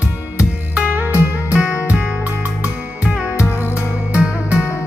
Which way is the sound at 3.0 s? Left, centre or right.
Centre.